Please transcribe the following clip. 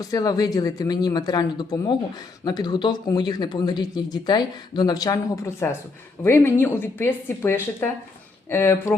Просила виділити мені матеріальну допомогу на підготовку моїх неповнолітніх дітей до навчального процесу. Ви мені у відписці пишете про